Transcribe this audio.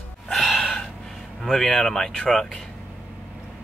I'm living out of my truck.